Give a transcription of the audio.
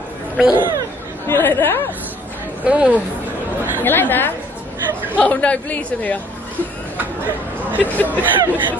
You like that? Oh. You like that? Oh no, please, Sophia.